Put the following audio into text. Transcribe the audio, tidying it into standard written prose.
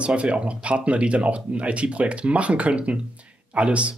Zweifel ja auch noch Partner, die dann auch ein IT-Projekt machen könnten. Alles.